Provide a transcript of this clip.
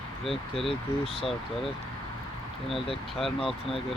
Renkleri, göğüs sarıkları genelde karın altına göre.